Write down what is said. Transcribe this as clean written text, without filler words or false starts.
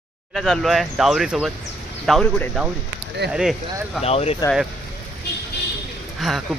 चाललो आहे दावरीसोबत. दावरी कुठे आहे? दावरे, अरे दावरे साहेब. हा खूप.